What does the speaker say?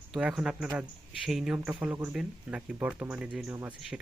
তো এখন আপনারা সেই নিয়মটা ফলো করবেন নাকি বর্তমানে যে নিয়ম আছে সেটা?